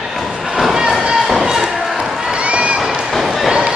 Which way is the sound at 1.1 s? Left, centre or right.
Centre.